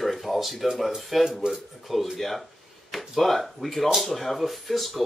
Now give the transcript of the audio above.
Policy done by the Fed would close a gap, but we could also have a fiscal